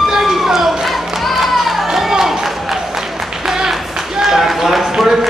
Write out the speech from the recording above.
There you go. Come on. Yes, yes. Back lat spread.